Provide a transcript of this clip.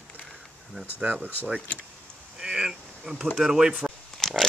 And that's what that looks like. And I'm going to put that away for. Alright,